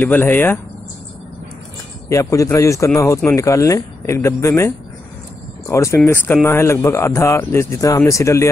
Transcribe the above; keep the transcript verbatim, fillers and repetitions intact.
Available है यह। ये आपको जितना यूज़ करना हो उतना निकाल लें एक डब्बे में और इसमें मिक्स करना है लगभग आधा जितना हमने सिडर लिया।